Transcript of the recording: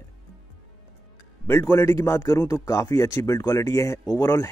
Build quality की बात करूं तो काफ़ी अच्छी बिल्ड क्वालिटी है। ओवरऑल।